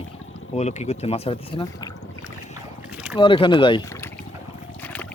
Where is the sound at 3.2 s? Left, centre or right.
Left.